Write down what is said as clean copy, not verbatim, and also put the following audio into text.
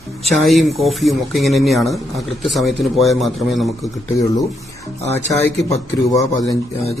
ചായയും കോഫിയും ഒക്കെ ഇങ്ങനെ തന്നെയാണ്. ആ കൃത്യസമയത്തിന് പോയാൽ മാത്രമേ നമുക്ക് കിട്ടുകയുള്ളൂ. ചായക്ക് 10 രൂപ, 15.